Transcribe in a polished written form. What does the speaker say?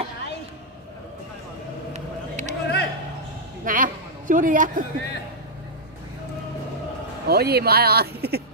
Nè, xuống đi á. Ủa gì mà rồi.